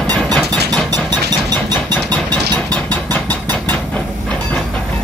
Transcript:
(no speech)